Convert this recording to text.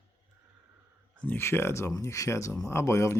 Niech siedzą, niech siedzą. A bojownik.